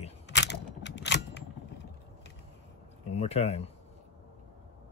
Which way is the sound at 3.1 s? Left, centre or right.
Centre.